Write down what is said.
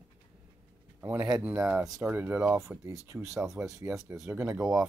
I went ahead and started it off with these two Southwest Fiestas. They're going to go off.